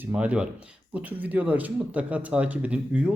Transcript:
İhtimali var. Bu tür videolar için mutlaka takip edin. Üye